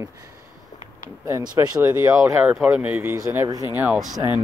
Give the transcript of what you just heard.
and especially the old Harry Potter movies and everything else. And